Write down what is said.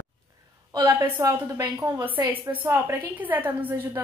Olá pessoal, tudo bem com vocês? Pessoal, para quem quiser estar nos ajudando